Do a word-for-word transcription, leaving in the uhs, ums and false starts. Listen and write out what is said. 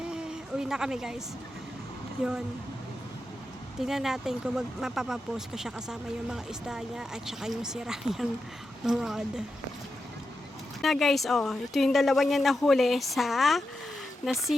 Uwi na kami, guys. Yun. Tingnan natin kung mag- mapapapost ko siya kasama yung mga isda niya at saka yung sira niyang rod. Na guys, oh, ito yung dalawa niya nahuli sa nasi.